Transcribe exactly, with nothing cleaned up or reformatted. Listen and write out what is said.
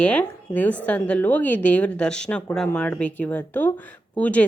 ದೇವಸ್ಥಾನದಲ್ಲಿ ಹೋಗಿ ದೇವ್ರ ದರ್ಶನ ಕೂಡ ಮಾಡಬೇಕಿವತ್ತು. ಪೂಜೆ.